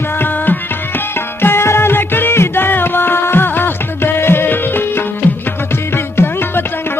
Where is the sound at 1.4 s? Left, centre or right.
Left.